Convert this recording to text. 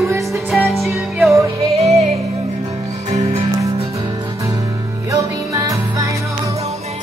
Was the touch of your hand. You'll be my final romance.